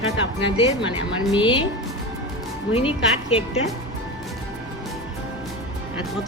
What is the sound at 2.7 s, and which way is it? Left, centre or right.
Speech, left.